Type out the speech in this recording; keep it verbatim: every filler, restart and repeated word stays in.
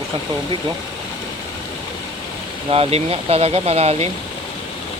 Ng tubig, oh. Malalim nga talaga, malalim.